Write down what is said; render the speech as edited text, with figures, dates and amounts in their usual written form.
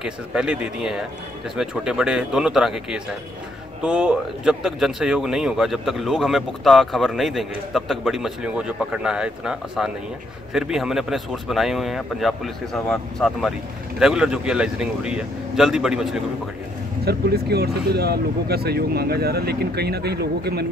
Cases पहले दे दिए हैं, जिसमें छोटे बड़े दोनों तरह के केस हैं। तो जब तक जन सहयोग नहीं होगा, जब तक लोग हमें पुख्ता खबर नहीं देंगे, तब तक बड़ी मछलियों को जो पकड़ना है इतना आसान नहीं है। फिर भी हमने अपने सोर्स बनाए हुए हैं, पंजाब पुलिस के साथ हमारी रेगुलर जो कि लाइजनिंग हो रही है, जल्दी बड़ी मछलियों को भी पकड़ लिया जाए। सर, पुलिस की ओर से तो लोगों का सहयोग मांगा जा रहा है, लेकिन कहीं ना कहीं लोगों के मन में।